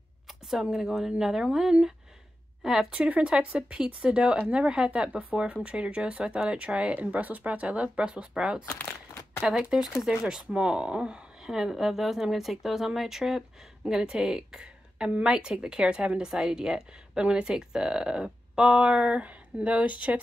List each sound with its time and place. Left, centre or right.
0.3 s a woman's voice: centre
3.0 s a woman's voice: right